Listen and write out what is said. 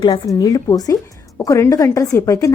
గ్లాసులు నీళ్లు పోసి ఒక 2 గంటల సేపు అయితే